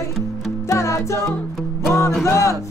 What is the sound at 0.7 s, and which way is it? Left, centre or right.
Music, left.